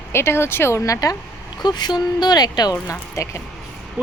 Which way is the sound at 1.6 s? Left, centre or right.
Left.